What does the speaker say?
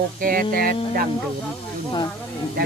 แก่แต่ดั้งเดิม ค่ะ แต่